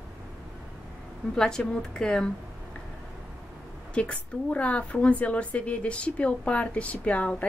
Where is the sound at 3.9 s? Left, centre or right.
Centre.